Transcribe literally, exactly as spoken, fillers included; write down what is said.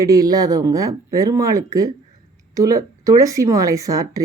செடி இல்லாதவங்க பெருமாளுக்கு துள துளசி மாலை சாற்றி.